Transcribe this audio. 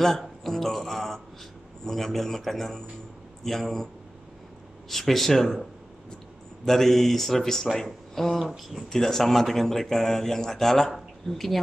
Lah untuk mengambil makanan yang special dari servis lain. Tidak sama dengan mereka yang ada lah. Mungkin yang.